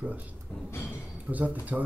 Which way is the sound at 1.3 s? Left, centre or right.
Right.